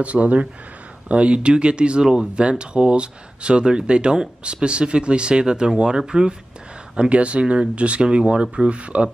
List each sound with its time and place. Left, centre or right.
0.0 s speech: right; by 6.3 s centre
7.0 s speech: right
8.2 s speech: centre